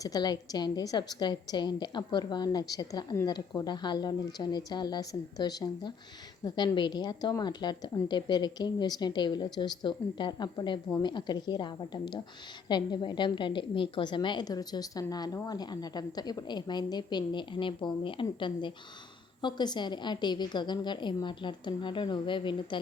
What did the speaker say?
Like చేయండి, subscribe చేయండి. అపూర్వ, నక్షత్ర అందరూ కూడా హాల్లో నిల్చొని చాలా సంతోషంగా గగన్ మీడియాతో మాట్లాడుతూ ఉంటే బ్రేకింగ్ న్యూస్ని టీవీలో చూస్తూ ఉంటారు. అప్పుడే భూమి అక్కడికి రావడంతో, రండి మేడం రండి, మీకోసమే ఎదురు చూస్తున్నాను అని అనడంతో, ఇప్పుడు ఏమైంది పిన్ని అని భూమి అంటుంది. ఒక్కసారి ఆ టీవీ గగన్ గారు ఏం మాట్లాడుతున్నాడో నువ్వే విను.